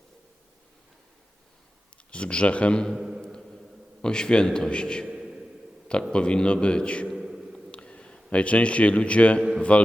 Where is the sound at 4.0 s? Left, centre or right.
Left.